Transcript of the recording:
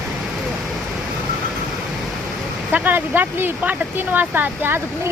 सकाळची घातली पहाटे 3 वाजता, ते अजून.